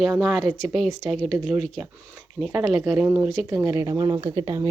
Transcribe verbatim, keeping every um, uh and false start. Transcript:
ഒന്ന് അരച്ച് പേസ്റ്റാക്കിയിട്ട് ഇതിലൊഴിക്കുക. ഇനി കടലക്കറി ഒന്ന് ഒരു ചിക്കൻ കറിയുടെ മണമൊക്കെ കിട്ടാൻ.